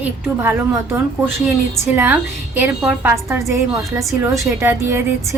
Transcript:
একটু ভালো মতন কষিয়ে নিচ্ছিলাম। এরপর পাস্তার যেই মশলা ছিল সেটা দিয়ে দিচ্ছি।